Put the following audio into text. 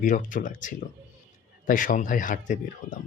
বিরক্ত লাগছিল, তাই সন্ধ্যায় হাঁটতে বের হলাম।